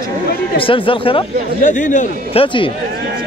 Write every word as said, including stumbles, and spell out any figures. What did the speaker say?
وسام زال الخيرة؟ ثلاثين. ثلاثين.